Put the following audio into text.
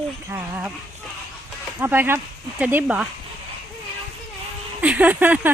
ครับ เอาไปครับ จะดิฟเหรอ?